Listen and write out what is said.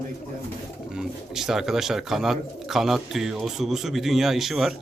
İşte arkadaşlar kanat tüyü, o su bu su bir dünya işi var.